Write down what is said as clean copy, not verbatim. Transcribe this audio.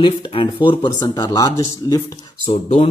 Lift and 4% are largest lift. So don't